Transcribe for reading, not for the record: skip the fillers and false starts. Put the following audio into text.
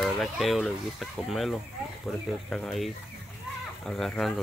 La verdad que a ellos les gusta comerlo, por eso están ahí agarrando.